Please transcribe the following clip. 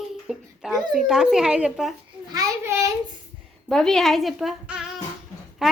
Taapsee, Taapsee hi చెప్పా. Hi friends. Bhavi hi చెప్పా.